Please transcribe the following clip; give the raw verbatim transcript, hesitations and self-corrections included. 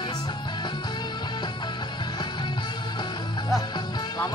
Ah, lama.